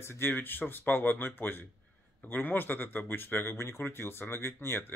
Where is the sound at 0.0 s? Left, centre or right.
Left.